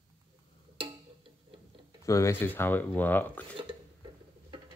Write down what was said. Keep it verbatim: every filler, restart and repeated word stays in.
So this is how it worked.